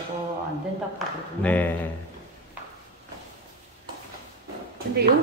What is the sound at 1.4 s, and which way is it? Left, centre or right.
Speech, centre.